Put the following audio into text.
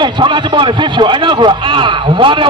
Ɔno agye bɔɔl no fifio ɛnyɛ agorɔ. Ah, what a.